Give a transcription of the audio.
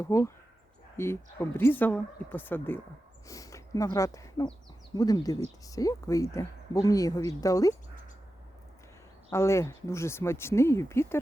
Його і обрізала, і посадила. Виноград, ну, будемо дивитися, як вийде, бо мені його віддали. Але дуже смачний Юпітер.